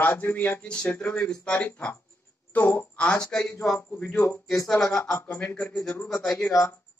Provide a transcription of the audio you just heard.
राज्य में या किस क्षेत्र में विस्तारित था। तो आज का ये जो आपको वीडियो कैसा लगा आप कमेंट करके जरूर बताइएगा।